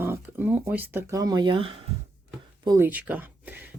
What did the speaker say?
Так, ну ось така моя поличка.